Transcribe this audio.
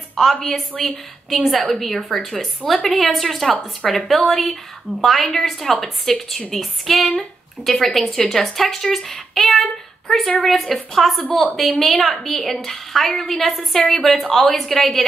Obviously, things that would be referred to as slip enhancers to help the spreadability, binders to help it stick to the skin, different things to adjust textures, and preservatives if possible. They may not be entirely necessary, but it's always a good idea to